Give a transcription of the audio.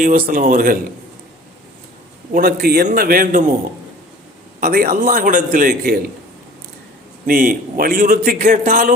வஸல்லம் அவர்கள், உனக்கு என்ன வேண்டுமோ அதை அல்லாஹ்விடத்திலே கேள், நீ வலியுறுத்தி கேட்டாலும்.